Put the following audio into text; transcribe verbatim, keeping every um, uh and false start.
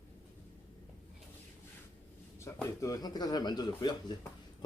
자, 예, 또 형태가 잘 만져졌고요. 이제.